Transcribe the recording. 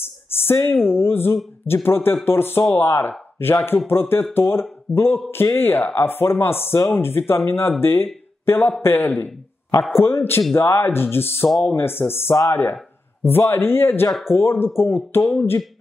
sem o uso de protetor solar, já que o protetor bloqueia a formação de vitamina D pela pele. A quantidade de sol necessária varia de acordo com o tom de